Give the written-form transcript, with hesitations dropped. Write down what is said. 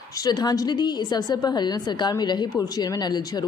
श्रद्धांजलि दी। इस अवसर पर हरियाणा सरकार में रहे पूर्व चेयरमैन अनिल।